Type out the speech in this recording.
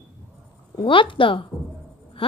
What the?